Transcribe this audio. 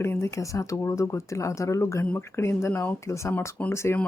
ಕಡೆಯಿಂದ ಕೆಲಸ ತೊಗೊಳ್ಳೋದು ಗೊತ್ತಿಲ್ಲ. ಅದರಲ್ಲೂ ಗಂಡು ಮಕ್ಳ ಕಡೆಯಿಂದ ನಾವು ಕೆಲಸ ಮಾಡಿಸ್ಕೊಂಡು ಸೇವೆ.